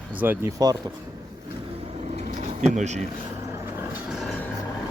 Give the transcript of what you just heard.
Задній фартух і ножі.